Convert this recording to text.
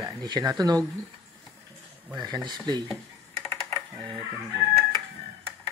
Hindi siya natunog. Wala siyang display. Ito.